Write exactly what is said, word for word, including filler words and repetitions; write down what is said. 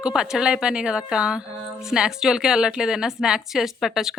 పచ్చళ్ళు అయిపోయినాయి కదక్క, స్నాక్స్ జోలికే వెళ్ళట్లేదు. ఏమైనా స్నాక్స్ చేసి పెట్టచ్చు.